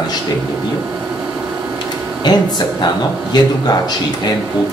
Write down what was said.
Štenje bio. N crtano je drugačiji, N puta.